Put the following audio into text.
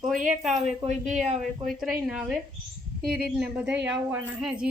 કોઈ એક આવે, કોઈ બે આવે, કોઈ ત્રણ આવે, એ રીતને બધાય આવવાના હે.